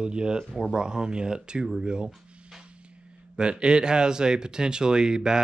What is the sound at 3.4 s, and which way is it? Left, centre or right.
Speech, right.